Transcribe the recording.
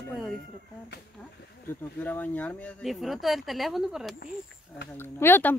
Puedo disfrutar. ¿Ah? Yo tengo que ir a bañarme y a desayunar. Disfruto del teléfono por ratito. A desayunar. Yo tampoco.